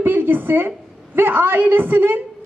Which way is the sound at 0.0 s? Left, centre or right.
Right.